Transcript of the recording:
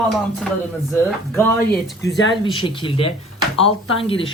Bağlantılarınızı gayet güzel bir şekilde alttan giriş.